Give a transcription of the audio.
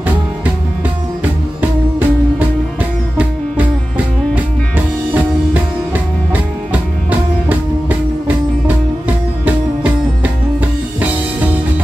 (no speech)